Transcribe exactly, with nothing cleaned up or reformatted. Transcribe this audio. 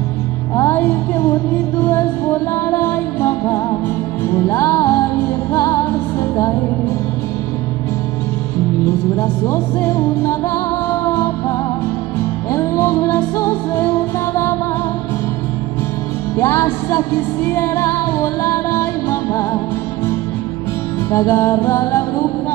Ay, qué bonito es volar, ay mamá, volar y dejarse caer en los brazos de una dama, en los brazos de una dama, que hasta quisiera volar, ay mamá, me agarra la bruja.